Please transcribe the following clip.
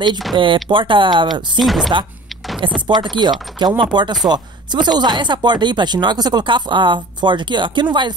Aí de porta simples, tá? Essas portas aqui, ó, que é uma porta só. Se você usar essa porta aí, Platina, na hora que você colocar a forja aqui, ó, aqui não vai.